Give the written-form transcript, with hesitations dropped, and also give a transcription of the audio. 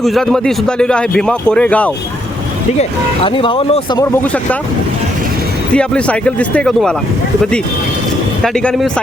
गुजरातमध्ये सुद्धा लिहिलं आहे भीमा कोरेगाव. ठीक आहे. आणि भावांनो, समोर बघू शकता, ती आपली सायकल दिसते का तुम्हाला? ती त्या ठिकाणी मी.